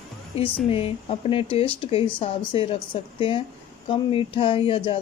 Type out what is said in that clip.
इसमें अपने टेस्ट के हिसाब से रख सकते हैं, कम मीठा या ज़्यादा।